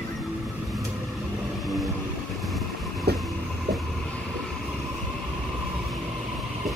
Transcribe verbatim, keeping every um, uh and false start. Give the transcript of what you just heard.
(no speech)